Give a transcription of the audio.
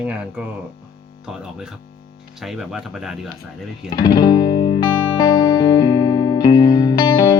งานก็ ถอดออกเลยครับ ใช้แบบว่าธรรมดาดีกว่าสายได้ไม่เพี้ยน